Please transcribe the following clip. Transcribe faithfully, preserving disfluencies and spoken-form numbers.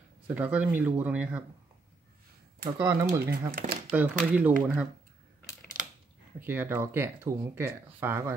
เสร็จแล้วก็จะมีรูตรงนี้ครับ แล้วก็น้ำหมึกเนี่ยครับ เติมเข้าไปที่รูนะครับ โอเคเดี๋ยวแกะถุงแกะฝาก่อน